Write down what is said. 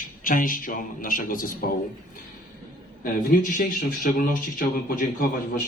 Częścią naszego zespołu. W dniu dzisiejszym w szczególności chciałbym podziękować właśnie.